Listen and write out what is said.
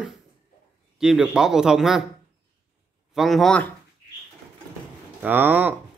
Chim được bỏ vào thùng ha. Văn Hoa. Đó.